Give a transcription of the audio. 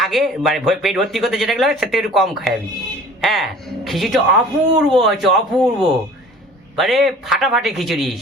আগে মানে পেট ভর্তি করতে যেটা গেলে সেটা একটু কম খাই আমি। হ্যাঁ, খিচুড়িটা অপূর্ব হয়েছে, অপূর্ব, মানে ফাটাফাটি খিচুড়ি।